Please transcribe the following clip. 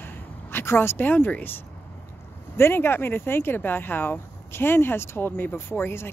I crossed boundaries. Then it got me to thinking about how Ken has told me before, he's like,